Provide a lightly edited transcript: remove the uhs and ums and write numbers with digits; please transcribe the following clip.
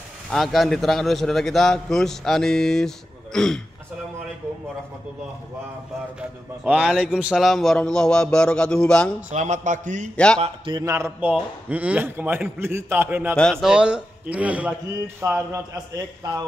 Akan diterangkan oleh saudara kita Gus Anis. Assalamualaikum warahmatullahi wabarakatuh, Bang. Waalaikumsalam warahmatullahi wabarakatuh, Bang. Selamat pagi ya. Pak Denarpo yang kemarin beli Taruna Betul. Ini ada lagi Taruna CSX tahun.